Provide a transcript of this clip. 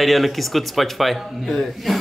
Ariano que escuta Spotify. É.